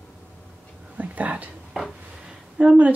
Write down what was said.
Like that. Now I'm going to